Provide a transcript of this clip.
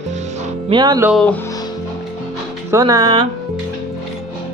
मी आलो सोना.